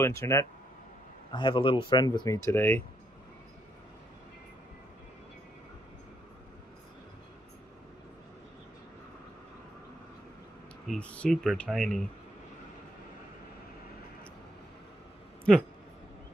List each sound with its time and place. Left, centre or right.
0.0 s speech: centre
10.9 s speech: centre